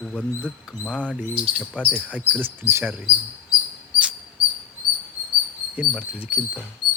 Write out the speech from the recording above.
ಒಂದಕ್ಕೆ ಮಾಡಿ ಚಪಾತಿ ಹಾಕಿ ಕಲಿಸಿ ತಿನ್ಸ್ಯಾರ್ರಿ. ಏನು ಮಾಡ್ತೀರಿ ಇದಕ್ಕಿಂತ?